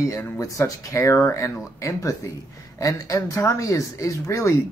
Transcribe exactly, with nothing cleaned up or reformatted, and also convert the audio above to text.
And with such care and empathy. And and Tommy is, is really